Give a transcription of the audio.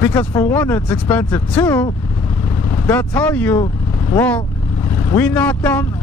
Because for one, it's expensive. Two, they'll tell you, well, we knocked down